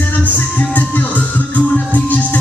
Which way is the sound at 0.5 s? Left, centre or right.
Left.